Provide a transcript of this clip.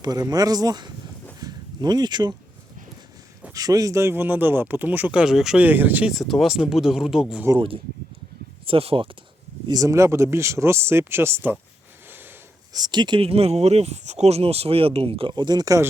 Перемерзла. Ну нічого. Щось дай вона дала. Тому що кажу, якщо є гірчиця, то у вас не буде грудок в городі. Це факт. І земля буде більш розсипчаста. Скільки людьми говорив, в кожного своя думка. Один каже,